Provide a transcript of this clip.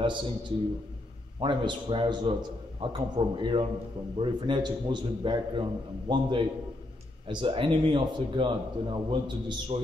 Blessing to you. My name is Farzad. I come from Iran, from very fanatic Muslim background, and one day, as an enemy of the God, then I went to destroy